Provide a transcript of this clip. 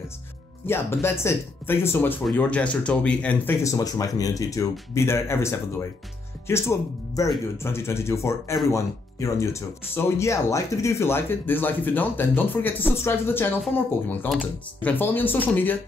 Yeah, but that's it. Thank you so much for your gesture, Toby, and thank you so much for my community to be there every step of the way. Here's to a very good 2022 for everyone here on YouTube. So yeah, like the video if you like it, dislike if you don't, and don't forget to subscribe to the channel for more Pokemon content. You can follow me on social media.